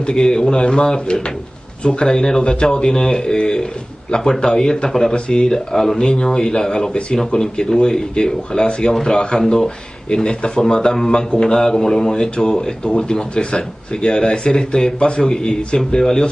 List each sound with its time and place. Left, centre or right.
0.0 s speech: left
2.4 s speech: left
2.9 s speech: centre
10.0 s speech: left
12.4 s speech: left